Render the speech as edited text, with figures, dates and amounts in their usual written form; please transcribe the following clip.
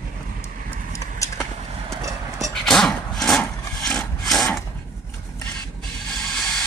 (no speech)